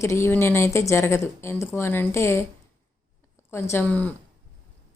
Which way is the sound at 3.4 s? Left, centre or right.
Centre.